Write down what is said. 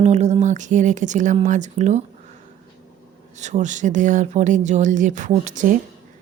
হলুদ মাখিয়ে রেখেছিলাম মাছগুলো। সর্ষে দেওয়ার পরে জল যে ফুটছে।